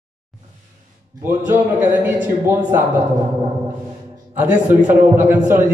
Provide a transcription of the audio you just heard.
Buongiorno cari amici, buon sabato. Adesso vi farò una canzone di